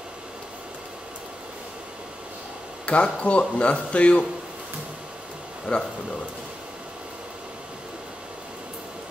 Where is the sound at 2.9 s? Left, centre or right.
Left.